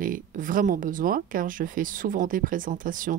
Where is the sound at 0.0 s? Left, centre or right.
Right.